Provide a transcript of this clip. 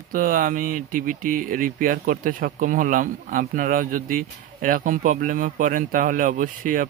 তো আমি টিভিটি রিপেয়ার করতে সক্ষম হলাম। আপনারাও যদি এরকম প্রবলেমে পড়েন তাহলে অবশ্যই।